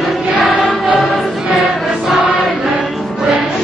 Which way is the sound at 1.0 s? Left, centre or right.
Centre.